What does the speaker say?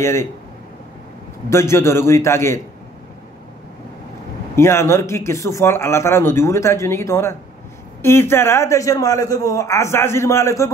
Dóijjo dóri gorí táker. Yíanor ki kessú fol Allah taala no dibo buli táijjo niki tuáñra? Ítara decór malek óibo, azazir malek óibo.